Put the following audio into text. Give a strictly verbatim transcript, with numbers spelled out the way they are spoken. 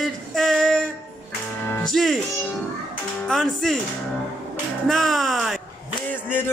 A, G, and C. Nine. This little.